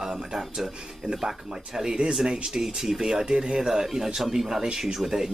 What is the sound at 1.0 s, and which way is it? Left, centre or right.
Speech, right.